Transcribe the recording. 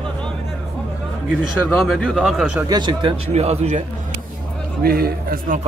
Girişler devam ediyor da arkadaşlar gerçekten şimdi az önce bir esnaf.